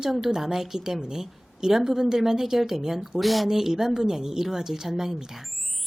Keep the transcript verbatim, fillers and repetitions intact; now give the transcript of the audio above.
정도 남아있기 때문에 이런 부분들만 해결되면 올해 안에 일반 분양이 이루어질 전망입니다.